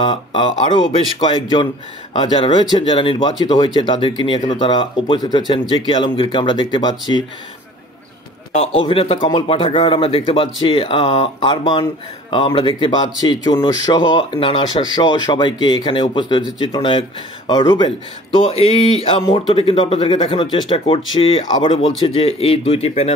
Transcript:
আরও বেশ কয়েকজন যারা রয়েছেন, যারা নির্বাচিত হয়েছে তাদেরকে নিয়ে কিন্তু তারা উপস্থিত হয়েছেন। জে কে আলমগীরকে আমরা দেখতে পাচ্ছি, অভিনেতা কমল পাঠাগার আমরা দেখতে পাচ্ছি, আরমান আমরা দেখতে পাচ্ছি, চূর্ণ সহ নানা আশার সহ সবাইকে এখানে উপস্থিত হয়েছে, চিত্রনায়ক রুবেল। তো এই মুহূর্তটি কিন্তু আপনাদেরকে দেখানোর চেষ্টা করছি। আবারও বলছি যে এই দুইটি প্যানেল।